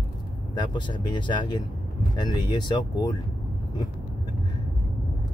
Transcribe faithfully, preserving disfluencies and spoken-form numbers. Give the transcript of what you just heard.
Tapos sabi niya sa akin, "Henry, you're so cool."